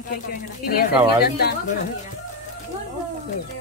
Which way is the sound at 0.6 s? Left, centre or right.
Left.